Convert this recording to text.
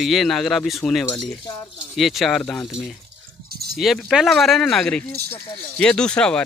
ये नागरा भी सोने वाली है, ये 4 दांत में। ये पहला बार है ना नागरी, ये दूसरा बार।